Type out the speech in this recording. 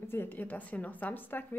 Seht ihr das hier noch Samstag?